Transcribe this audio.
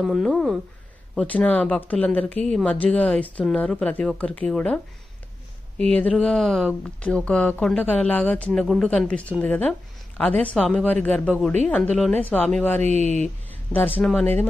మున్ను వచ్చిన భక్తులందరికీ మజ్జిగ ఇస్తున్నారు ప్రతి ఒక్కరికి కూడా. ఈ ఎదురుగా ఒక కొండ లాగా చిన్న గుండు కనిపిస్తుంది కదా, అదే స్వామివారి గర్భగుడి. అందులోనే స్వామివారి దర్శనం అనేది.